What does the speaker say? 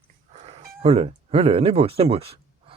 Гуляй, гуляй, не бойся, не бойся.